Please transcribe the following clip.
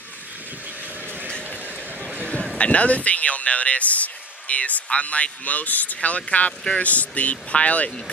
Another thing you'll notice is, unlike most helicopters, the pilot and